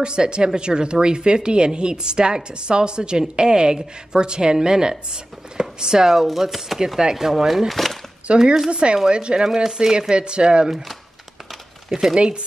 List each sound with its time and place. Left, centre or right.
0.0 s a woman's voice: right
6.1 s speech: centre
7.7 s chopping: centre
8.3 s speech: right
9.4 s speech: centre
11.9 s speech: centre